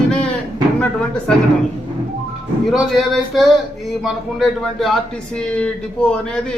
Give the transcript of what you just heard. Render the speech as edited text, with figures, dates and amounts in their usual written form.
ఉన్నటువంటి సంఘటనలు ఈరోజు ఏదైతే ఈ మనకు ఉండేటువంటి ఆర్టీసీ డిపో అనేది.